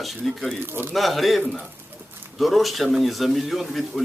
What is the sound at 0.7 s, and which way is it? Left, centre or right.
Speech, right.